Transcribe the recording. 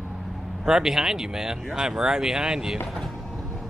Right behind you, man. Yeah. I'm right behind you.